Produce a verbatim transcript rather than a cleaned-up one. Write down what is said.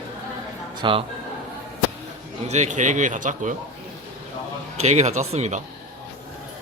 자, 이제 계획을 다 짰고요. 계획을 다 짰습니다.